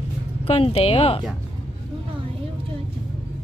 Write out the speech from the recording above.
Con đéo.